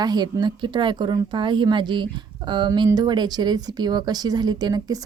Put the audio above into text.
आहेत. नक्की ट्राय करून पहा ही माझी मेंदूवड्याची रेसिपी व कशी झाली ते नक्कीच.